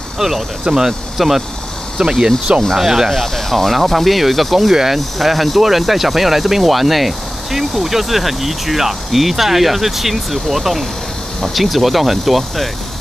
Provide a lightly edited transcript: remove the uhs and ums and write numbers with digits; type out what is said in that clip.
二楼的。这么严重啊，对不对？对啊，对啊。哦，然后旁边有一个公园，还有很多人带小朋友来这边玩呢。青埔就是很宜居啦，宜居啊，就是亲子活动。哦，亲子活动很多。对。